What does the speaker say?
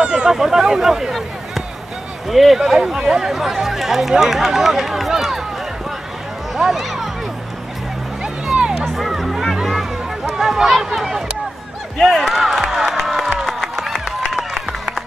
Pase, pase, pase, pase. Bien. Dale, León, dale, León, dale, León. Dale. Bien.